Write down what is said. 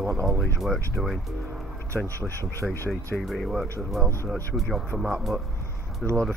Want all these works doing, potentially some CCTV works as well, so it's a good job for Matt, but there's a lot of